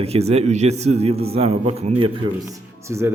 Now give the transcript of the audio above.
Herkese ücretsiz yıldızname bakımını yapıyoruz. Sizlere.